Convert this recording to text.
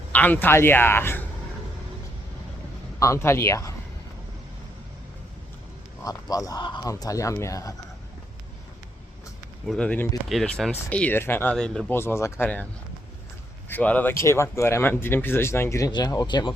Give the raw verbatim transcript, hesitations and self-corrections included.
Antalya. Antalya. Hoppala Antalya'm ya. Burada dilim pizza gelirseniz iyidir, fena değildir, bozmaz akar yani. Şu arada K-Vaklı var, hemen dilim pizzacıdan girince okey.